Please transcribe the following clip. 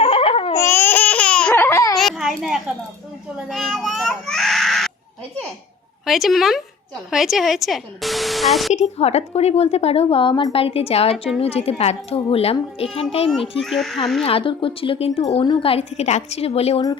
খাই না এখনো, তুই চলে যাবি মন খারাপ। হয়েছে? হয়েছে মামাম, হয়েছে হয়েছে। আজকে ঠিক হঠাৎ করে বলতে পারো বাবা মার বাড়িতে যাওয়ার জন্য যেতে বাধ্য হলাম। এখানটায় মিঠিকে ও ঠাম্মি আদর করছিল, কিন্তু অনু গাড়ি থেকে ডাকছিল বলে অনুর।